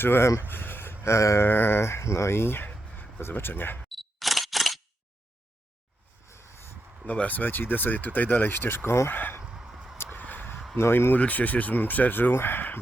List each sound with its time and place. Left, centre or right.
0.0 s speech: left
1.5 s speech: left
3.8 s camera: centre
6.2 s vehicle: left
7.1 s speech: left
9.4 s a sound: centre
10.0 s a sound: left
10.8 s speech: left
11.2 s speech: left
12.3 s speech: left